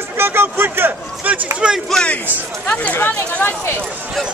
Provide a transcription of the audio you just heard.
Go, go quicker! 33, please! That's it, running, I like it.